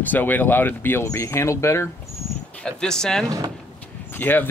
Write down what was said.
So that way it allowed it to be able to be handled better. At this end, you have